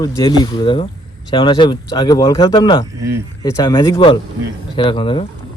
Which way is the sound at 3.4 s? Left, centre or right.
Centre.